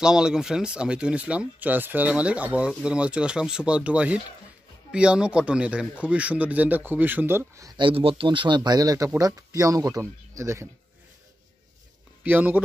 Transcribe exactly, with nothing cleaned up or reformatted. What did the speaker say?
আসসালামু আলাইকুম ফ্রেন্ডস, আমি তুহিন ইসলাম, চয়েস ফেয়ারের মালিক। আবার আপনাদের মাঝে চলে আসলাম super duper hit piano cotton নিয়ে। দেখেন খুবই সুন্দর ডিজাইনটা, খুবই সুন্দর, একদম বর্তমান সময় ভাইরাল একটা product piano cotton. এ দেখেন পিয়ানো কটন।